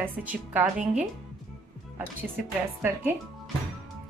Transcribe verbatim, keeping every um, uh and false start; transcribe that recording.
ऐसे चिपका देंगे अच्छे से प्रेस करके।